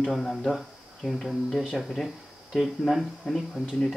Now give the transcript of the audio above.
ཊོན་ལབ་འདུག་རིང་ཊོན་འདི་བཞག་གི་རེད། དེ་ནན་ཨ་ནི་ཀོན་ཊི་ནིའུ།